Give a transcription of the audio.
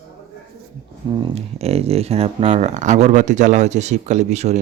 এই যে এখানে আপনার আগরবাতি জ্বালা হয়েছে শিবকালী বিষহরি।